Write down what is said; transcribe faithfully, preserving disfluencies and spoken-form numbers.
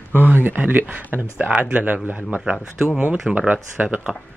آه، أنا مستقعد لها لرولا هالمرة، عرفتوه؟ مو مثل المرات السابقة.